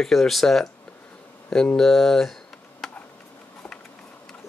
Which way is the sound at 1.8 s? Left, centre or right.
Centre.